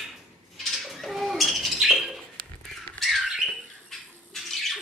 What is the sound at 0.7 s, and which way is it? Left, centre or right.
Bird, centre.